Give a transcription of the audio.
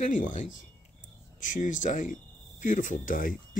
Anyway, Tuesday, beautiful day.